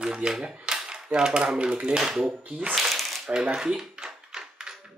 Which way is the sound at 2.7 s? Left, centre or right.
Centre.